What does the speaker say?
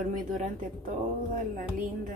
Dormí durante toda la linda.